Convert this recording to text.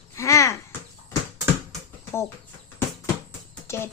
5 6 7.